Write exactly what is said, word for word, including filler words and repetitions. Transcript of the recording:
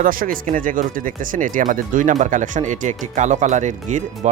দর্শক, স্ক্রিনে যে গরুটি দেখতেছেন এটি আমাদের দুই নাম্বার কালেকশন। এটি একটি কালো কালারের গির।